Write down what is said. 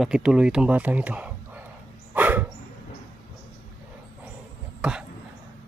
Nakituloy itong batang ito. Ka.